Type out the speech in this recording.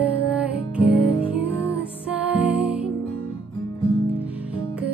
I give you a sign?